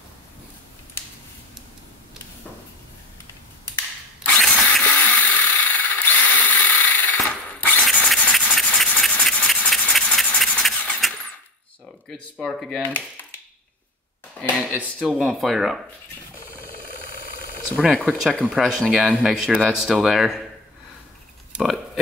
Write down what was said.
So good spark again, and it still won't fire up. So we're going to quick check compression again, make sure that's still there. But